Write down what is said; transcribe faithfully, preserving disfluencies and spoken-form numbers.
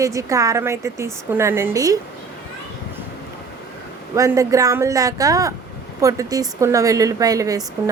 KG కారం అయితే తీసుకున్నానండి. వంద గ్రాముల దాకా పొట్టు తీసుకున్న వెల్లుల్లిపాయలు వేసుకున్నాను.